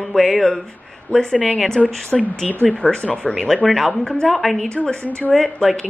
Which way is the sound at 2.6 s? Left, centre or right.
Left.